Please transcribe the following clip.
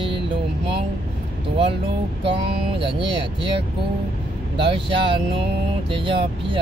Lù mong tua lù con và nhẹ chia cu đợi xa nu chỉ do phía.